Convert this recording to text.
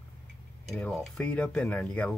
And it'll all feed up in there, and you got a